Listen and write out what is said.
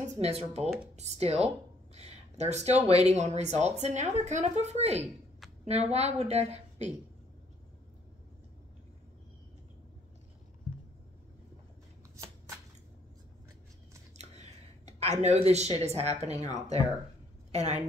Miserable still. They're still waiting on results, and now they're kind of afraid. Now, why would that be? I know this shit is happening out there, and I